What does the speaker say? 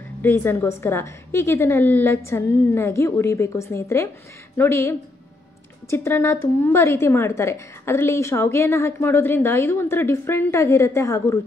ರೀಸನ್ಗೋಸ್ಕರ. ಈಗ ಇದನ್ನೆಲ್ಲ ಚೆನ್ನಾಗಿ ಉರಿಬೇಕು ಸ್ನೇಹಿತರೆ. ನೋಡಿ, ಚಿತ್ರಾನ್ನ ತುಂಬ ರೀತಿ ಮಾಡ್ತಾರೆ. ಅದರಲ್ಲಿ ಈ ಶಾವಿಗೆಯನ್ನು ಹಾಕಿ ಮಾಡೋದ್ರಿಂದ ಇದು ಒಂಥರ ಡಿಫ್ರೆಂಟಾಗಿರುತ್ತೆ ಹಾಗೂ.